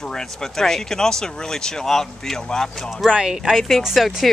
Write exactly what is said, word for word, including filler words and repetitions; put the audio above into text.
Right. But then she can also really chill out and be a lap dog. Right, I think so too.